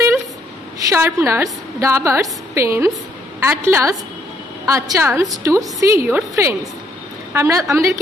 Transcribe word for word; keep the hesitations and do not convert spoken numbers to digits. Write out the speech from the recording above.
Sharpeners, rubbers, pens, at last a chance to see your friends. আমরা আমাদের।